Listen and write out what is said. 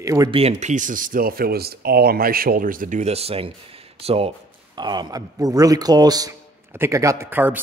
It would be in pieces still if it was all on my shoulders to do this thing. So we're really close. I think I got the carb.